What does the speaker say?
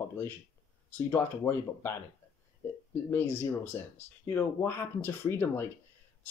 Population. So you don't have to worry about banning it. It makes zero sense. You know, what happened to freedom? Like,